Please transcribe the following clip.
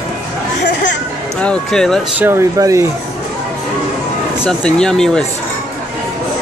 Okay, let's show everybody something yummy with.